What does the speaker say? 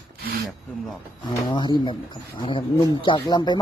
Remap เพิ่มรอบ อ๋อ remap ครับ เอาละครับ หนุ่มจากลำปลาย